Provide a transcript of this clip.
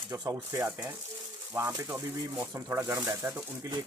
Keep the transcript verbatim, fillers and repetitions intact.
जो साउथ से आते हैं, वहाँ पे तो अभी भी मौसम थोड़ा गर्म रहता है, तो उनके लिए।